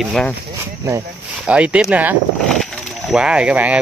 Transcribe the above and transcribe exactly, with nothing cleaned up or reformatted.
Này. Ơi tiếp nữa hả? Quá rồi các bạn ơi.